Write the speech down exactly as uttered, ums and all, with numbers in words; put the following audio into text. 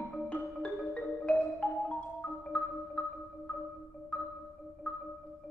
(no speech)